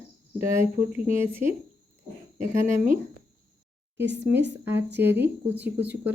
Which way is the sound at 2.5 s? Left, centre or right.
Right.